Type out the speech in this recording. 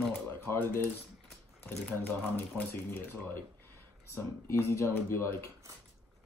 Or like hard it is. It depends on how many points you can get. So like some easy jump would be like